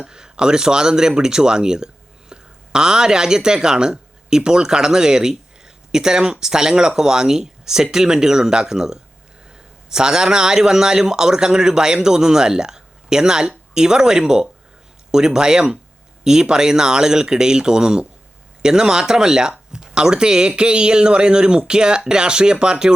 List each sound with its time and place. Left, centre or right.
0.0 s a man's voice: centre